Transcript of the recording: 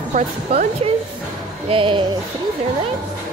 Participantes, freezer, né?